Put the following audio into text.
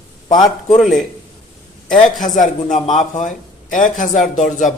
পাঠ করলে 1000 গুনাহ মাফ হয়, 1000 দরজা।